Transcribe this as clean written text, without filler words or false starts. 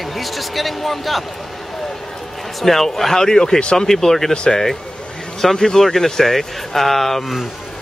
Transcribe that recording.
He's just getting warmed up. Now, how do you? Okay, some people are going to say,